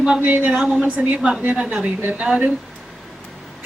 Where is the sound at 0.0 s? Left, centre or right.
Right.